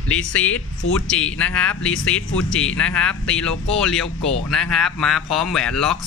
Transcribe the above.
Resist ฟูจินะครับ Resist ฟูจินะครับตีโลโก้เรียวโกะนะครับ มาพร้อมแหวนล็อก